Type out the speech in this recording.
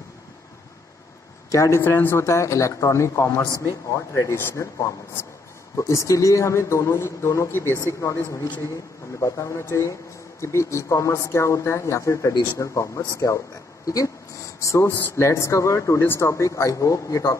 क्या डिफरेंस होता है इलेक्ट्रॉनिक कॉमर्स में और ट्रेडिशनल कॉमर्स में। तो इसके लिए हमें दोनों की बेसिक नॉलेज होनी चाहिए, हमें पता होना चाहिए कि भी ई कॉमर्स क्या होता है या फिर ट्रेडिशनल कॉमर्स क्या होता है। ठीक है, so let's cover today's topic. I hope ये टॉपिक।